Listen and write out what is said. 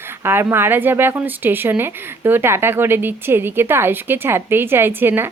আর মারা যাবে এখন স্টেশনে, তো টাটা করে দিচ্ছে। এদিকে তো আয়ুষকে ছাড়তেই চাইছে না।